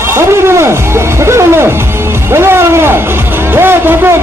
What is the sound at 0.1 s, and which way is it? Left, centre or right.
Speech, right.